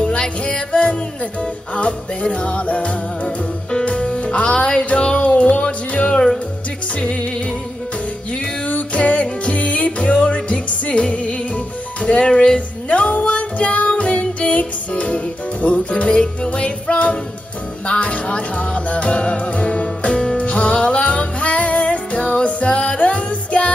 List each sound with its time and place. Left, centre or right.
0.2 s music: left
6.0 s music: centre
7.0 s music: left
8.6 s music: left